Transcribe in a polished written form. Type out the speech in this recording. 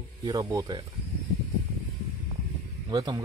И работает. В этом